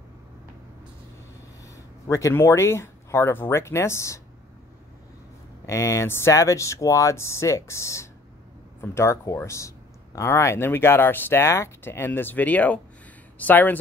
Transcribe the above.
Rick and Morty, Heart of Rickness. And Savage Squad 6 from Dark Horse. All right, and then we got our stack to end this video. Sirens